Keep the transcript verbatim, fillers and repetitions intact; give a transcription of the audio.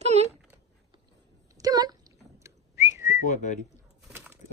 Come on. Come on. Good boy, buddy.